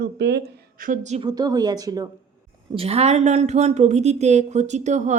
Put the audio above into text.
রূপে সজ্জীভূত হইয়াছিল। ঝাড় লণ্ঠন প্রভৃতিতে খচিত।